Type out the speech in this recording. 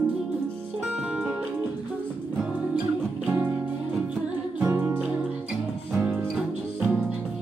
(no speech)